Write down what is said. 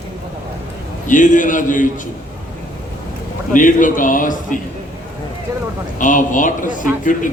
ఏదైనా చేయొచ్చు. నీళ్ళు ఒక ఆస్తి. ఆ వాటర్ సెక్యూరిటీ.